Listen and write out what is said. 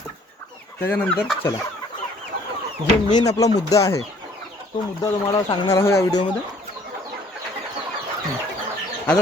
त्याच्यानंतर चला, जे मेन आपला मुद्दा आहे तो मुद्दा तुम्हाला सांगणार आहो या व्हिडिओमध्ये. आता.